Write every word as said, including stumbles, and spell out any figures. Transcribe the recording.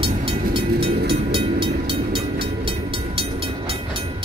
(no speech)